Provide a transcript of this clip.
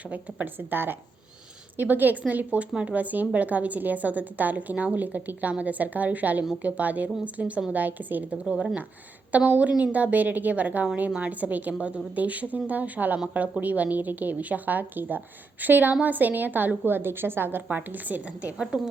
ವ್ಯಕ್ತಪಡಿಸಿದ್ದಾರೆ. ಈ ಬಗ್ಗೆ ಎಕ್ಸ್ನಲ್ಲಿ ಪೋಸ್ಟ್ ಮಾಡಿರುವ ಸಿಎಂ, ಬೆಳಗಾವಿ ಜಿಲ್ಲೆಯ ಸವದತ್ತಿ ತಾಲೂಕಿನ ಹುಲಿಕಟ್ಟಿ ಗ್ರಾಮದ ಸರ್ಕಾರಿ ಶಾಲೆ ಮುಖ್ಯೋಪಾಧ್ಯಾಯರು ಮುಸ್ಲಿಂ ಸಮುದಾಯಕ್ಕೆ ಸೇರಿದವರು. ಅವರನ್ನು ತಮ್ಮ ಊರಿನಿಂದ ಬೇರೆಡೆಗೆ ವರ್ಗಾವಣೆ ಮಾಡಿಸಬೇಕೆಂಬ ದುರುದ್ದೇಶದಿಂದ ಶಾಲಾ ಮಕ್ಕಳ ಕುಡಿಯುವ ನೀರಿಗೆ ವಿಷ ಹಾಕಿದ ಶ್ರೀರಾಮ ಸೇನೆಯ ತಾಲೂಕು ಅಧ್ಯಕ್ಷ ಸಾಗರ್ ಪಾಟೀಲ್ ಸೇರಿದಂತೆ ಒಟ್ಟು.